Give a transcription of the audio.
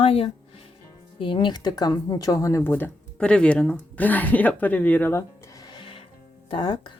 І нігтикам нічого не буде. Перевірено, принаймні я перевірила. Так.